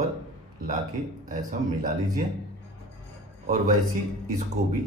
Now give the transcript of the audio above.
ला के ऐसा मिला लीजिए और वैसी इसको भी।